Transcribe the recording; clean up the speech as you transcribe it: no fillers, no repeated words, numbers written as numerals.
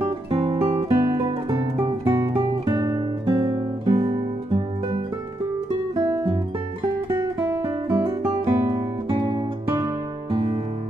(no speech)